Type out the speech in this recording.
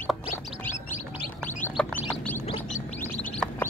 (no speech)